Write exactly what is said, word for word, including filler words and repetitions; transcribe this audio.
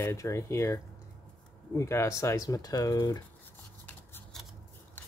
Edge right here. We got a Seismitoad.